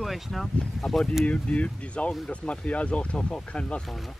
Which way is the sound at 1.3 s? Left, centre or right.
Centre.